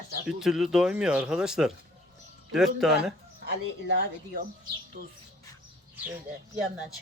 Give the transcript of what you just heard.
Bir türlü doymuyor arkadaşlar. Dört tane. Ali ilave ediyorum. Tuz. Şöyle bir yandan.